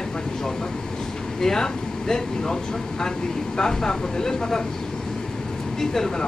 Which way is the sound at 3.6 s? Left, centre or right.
Left.